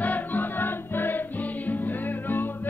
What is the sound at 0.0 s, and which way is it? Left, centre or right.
Music, left.